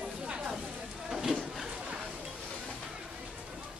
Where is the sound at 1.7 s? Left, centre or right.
Right.